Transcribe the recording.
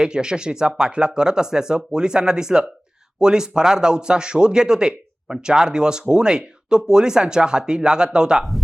यशस्वीचा पाठलाग करत असल्याचं पोलिसांना दिसलं. पोलीस फरार दाऊदचा शोध घेत होते, पण 4 दिवस होऊनही तो पोलिसांच्या हाती लागत नव्हता.